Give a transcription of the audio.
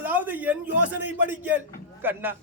அதாவது என் யோசனைப்படி கேள். கண்ணா.